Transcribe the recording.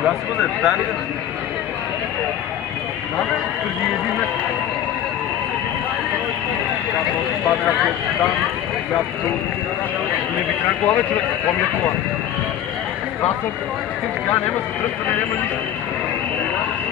Кога си го взе? Тая година? Да, преди един месец. Да, просто падне, аз там, лятото. Не ми трябва кола, бе, човек, какво ми е кола? Аз съм, сега няма задръстване, няма нищо.